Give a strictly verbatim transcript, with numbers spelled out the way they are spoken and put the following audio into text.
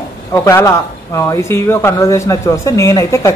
ఒకవేళ ఈ CEO conversation వచ్చి వస్తే నేనైతే.